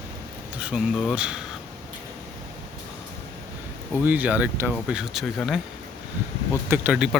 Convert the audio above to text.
তো সুন্দর। ওই যে আরেকটা অফিস হচ্ছে ওইখানে। প্রত্যেকটা ডিপার্টমেন্ট।